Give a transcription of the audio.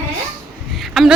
আমরা।